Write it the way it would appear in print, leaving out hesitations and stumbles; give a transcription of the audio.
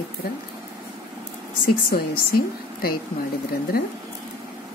ಈ ಥರ 6 ವೈರ್ಸಿಗೆ ಟೈಟ್ ಮಾಡಿದ್ರಂದ್ರೆ.